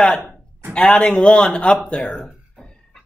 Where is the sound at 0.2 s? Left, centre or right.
Right.